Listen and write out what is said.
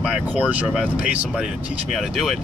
Buy a course or if I have to pay somebody to teach me how to do it.